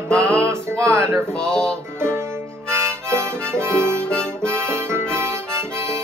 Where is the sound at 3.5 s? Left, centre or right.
Right.